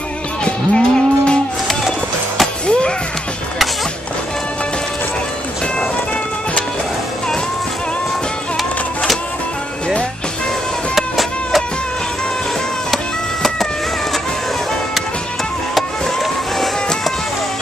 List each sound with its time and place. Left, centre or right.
0.5 s moo: left
2.6 s music: left
11.0 s a sound: centre
12.9 s music: centre
15.7 s music: centre